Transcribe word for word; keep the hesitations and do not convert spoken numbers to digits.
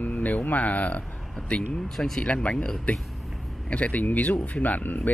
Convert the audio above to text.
Nếu mà tính cho anh chị lăn bánh ở tỉnh, em sẽ tính ví dụ phiên bản.